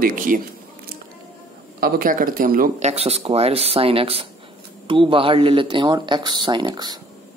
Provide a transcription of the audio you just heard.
देखिए अब क्या करते हैं हम लोग, x square sine x 2 बाहर ले लेते हैं और x sine x.